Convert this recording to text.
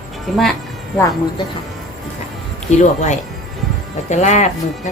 สิมาลาบหมึกเด้อค่ะ ที่ลวกไว้ เราจะลาบหมึกนะ